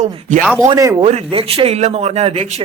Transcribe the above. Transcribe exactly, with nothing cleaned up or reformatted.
യാ മോനെ, ഒരു രക്ഷയില്ലെന്ന് പറഞ്ഞാൽ രക്ഷ.